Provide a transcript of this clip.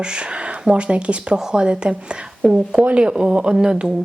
Можна якісь проходити у колі однодумців.